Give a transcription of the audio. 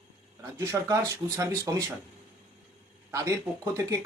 রাজ্য সরকার, school service commission তাদের পক্ষ থেকে।